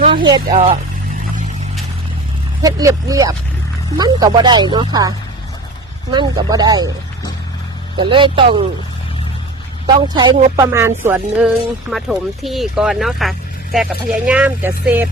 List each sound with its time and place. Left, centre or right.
0.0 s speech: centre
2.6 s speech: centre
7.9 s speech: right
9.8 s music: centre